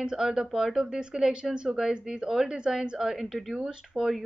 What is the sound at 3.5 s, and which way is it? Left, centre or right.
Speech, centre.